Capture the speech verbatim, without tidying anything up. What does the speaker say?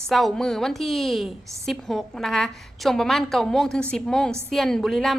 เช้ามื้อวันที่ สิบหก นะคะ ช่วงประมาณเก้าโมงถึงสิบโมงเซียนบุรีรัมย์